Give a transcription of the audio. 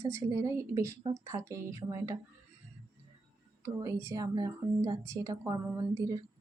ছেলেরাই বেশিরভাগ থাকে এই সময়টা। তো এই যে আমরা এখন যাচ্ছি, এটা কর্মমন্দিরের।